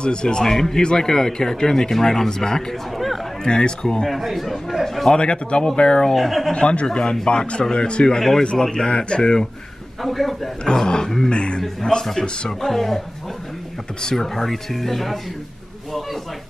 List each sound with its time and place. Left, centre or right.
0.0 s speech: left
3.8 s speech: centre
4.1 s speech: centre
4.8 s speech: centre
5.1 s speech: left
6.1 s speech: centre
6.5 s speech: left
10.0 s speech: centre
11.2 s speech: left
12.0 s speech: centre
14.1 s speech: centre